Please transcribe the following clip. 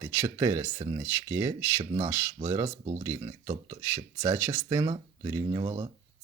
4 сірнички, щоб наш вираз був рівний. Тобто, щоб ця частина дорівнювала.